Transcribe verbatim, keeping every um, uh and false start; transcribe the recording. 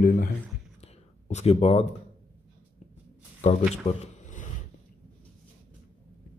लेना है। उसके बाद कागज़ पर।